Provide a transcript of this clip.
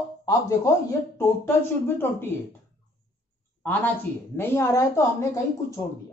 अब देखो ये total should be 28 आना चाहिए, नहीं आ रहा है तो हमने कहीं कुछ छोड़ दिया।